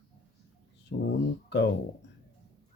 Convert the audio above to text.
09